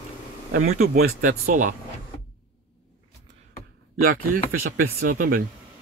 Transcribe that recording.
É muito bom esse teto solar. E aqui fecha a persiana também.